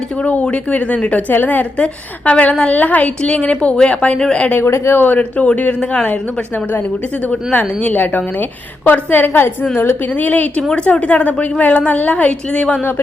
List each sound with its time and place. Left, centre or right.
0.2 s a woman's voice: left
1.3 s speech: left
1.8 s a woman's voice: left
4.5 s a woman's voice: left
4.9 s speech: left
7.9 s a woman's voice: left
10.2 s a woman's voice: left